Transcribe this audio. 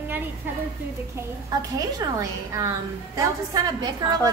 At each other through the cage? Occasionally. They'll just kind of bicker a little.